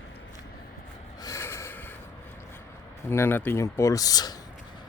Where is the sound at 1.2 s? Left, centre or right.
Centre.